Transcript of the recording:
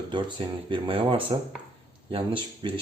4 senelik bir maya varsa yanlış bir